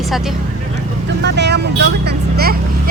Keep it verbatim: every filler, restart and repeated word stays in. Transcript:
ಈ ಸತಿ ತುಂಬ ಬೇಗ ಮುಗ್ದೋಗುತ್ತೆ ಅನ್ಸುತ್ತೆ.